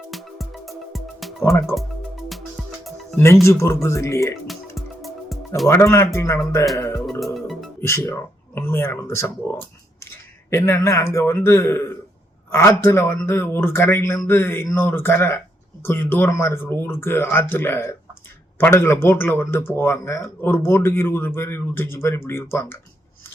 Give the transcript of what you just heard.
வணக்கம். நெஞ்சு பொறுக்குது இல்லையே. வடநாட்டில் நடந்த ஒரு விஷயம், உண்மையாக நடந்த சம்பவம் என்னென்னா, அங்கே வந்து ஆற்றுல வந்து ஒரு கரையிலேருந்து இன்னொரு கரை கொஞ்சம் தூரமாக இருக்கிற ஊருக்கு ஆற்றுல படகுல போட்டில் வந்து போவாங்க. ஒரு போட்டுக்கு 20 பேர் 25 பேர் இப்படி இருப்பாங்க.